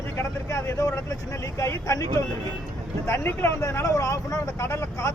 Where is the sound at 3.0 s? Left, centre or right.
Left.